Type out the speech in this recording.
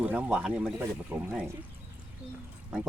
น้ำหวานเนี่ยมันก็จะผสมให้ มันก็